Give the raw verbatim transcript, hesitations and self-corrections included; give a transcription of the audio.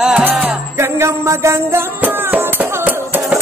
Gangamma Gangamma.